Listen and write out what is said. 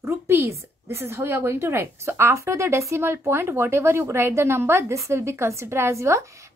rupees. This is how you are going to write. So after the decimal point, whatever you write the number, this will be considered as your